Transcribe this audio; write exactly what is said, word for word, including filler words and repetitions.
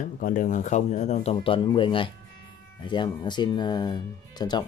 Còn đường hàng không nữa trong tuần một tuần mười ngày. Thì em cũng xin uh, trân trọng.